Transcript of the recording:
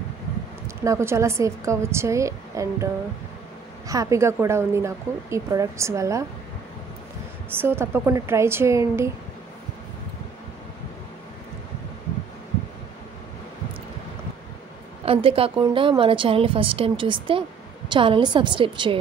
నాకు చాలా సేఫ్గా వచ్చాయి అండ్ హ్యాపీగా కూడా ఉంది నాకు ఈ ప్రొడక్ట్స్ వల్ల. సో తప్పకుండా ట్రై చేయండి. అంతేకాకుండా మన ఛానల్ని ఫస్ట్ టైం చూస్తే ఛానల్ని సబ్స్క్రైబ్ చేయండి.